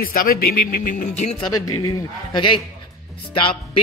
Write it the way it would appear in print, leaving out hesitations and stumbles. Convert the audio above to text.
You stop it? Can you stop it? Okay? Stop.